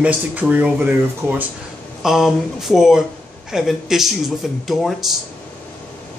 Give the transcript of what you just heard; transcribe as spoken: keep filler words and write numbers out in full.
Domestic career over there, of course, um, for having issues with endurance.